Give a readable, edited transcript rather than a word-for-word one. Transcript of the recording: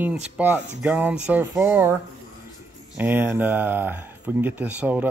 Spots gone so far. And if we can get this sold up.